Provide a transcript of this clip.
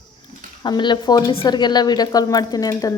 ಆಮೇಲೆ ಪೊಲೀಸರಿಗೆಲ್ಲ video call ಮಾಡ್ತೀನಿ ಅಂತಂದು.